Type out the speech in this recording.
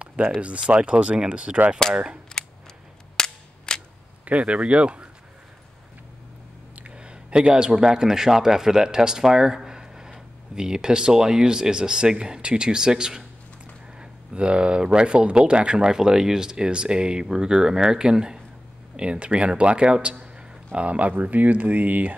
That is the slide closing, and this is dry fire. Okay, there we go. Hey guys, we're back in the shop after that test fire. The pistol I used is a SIG 226. The rifle, the bolt action rifle that I used is a Ruger American in 300 Blackout. I've reviewed the